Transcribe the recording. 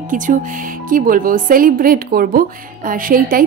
কিছু কি বলবো সেলিব্রেট করব, সেইটাই।